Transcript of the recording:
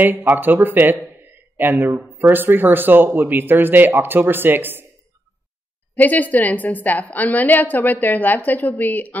October 5th, and the first rehearsal would be Thursday, October 6th. Pacer students and staff, on Monday, October 3rd, Lifetouch will be